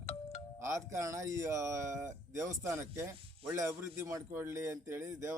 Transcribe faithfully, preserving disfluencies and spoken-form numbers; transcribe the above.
ಆದ ಕಾರಣ ಈ ಆ, ದೇವಸ್ಥಾನಕ್ಕೆ ಒಳ್ಳೆ ಅಭಿವೃದ್ಧಿ ಮಾಡಿಕೊಳ್ಳಿ ಅಂತೇಳಿ ದೇವರ.